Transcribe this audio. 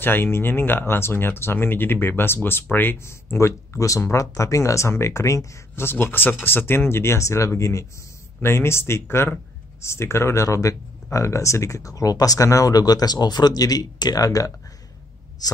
Ininya nih nggak langsung nyatu sama ini, jadi bebas gue spray, gue semprot tapi nggak sampai kering, terus gue keset-kesetin, jadi hasilnya begini. Nah ini stiker udah robek agak sedikit kelupas karena udah gue tes off-road, jadi kayak agak.